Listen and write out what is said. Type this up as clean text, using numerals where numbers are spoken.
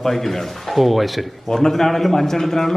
വേണം. ഓ, അത് ശരി. ഒരെണ്ണത്തിനാണെങ്കിലും അഞ്ചെണ്ണത്തിനാണെങ്കിലും.